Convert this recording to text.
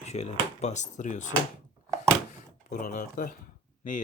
Şöyle bastırıyorsun. Buralarda. Ne?